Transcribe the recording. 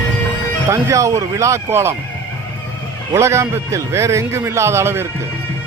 தஞ்சாவூர் விழா கோலம் உலகத்தில் வேறு எங்கும் இல்லாத அளவிற்கு.